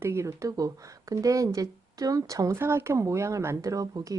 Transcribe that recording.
뜨기로 뜨고, 근데 이제 좀 정사각형 모양을 만들어 보기.